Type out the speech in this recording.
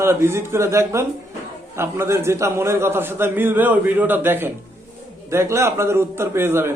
Visit করে দেখবেন, আপনাদের যেটা মনের কথার সাথে মিলবে ওই ভিডিওটা দেখেন, দেখলে আপনাদের উত্তর পেয়ে যাবেন।